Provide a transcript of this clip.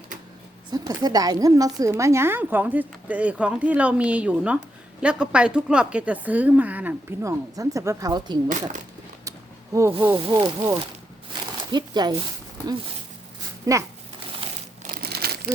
ฉันก็เสียดายเงินเนาะซื้อมาหยังของที่เรามีอยู่เนาะแล้วก็ไปทุกรอบแกจะซื้อมาน่ะ พี่น้องฉันจะไปเผาทิ้งว่าสัตว์ โหโหโหโห พิษใจ เนี่ย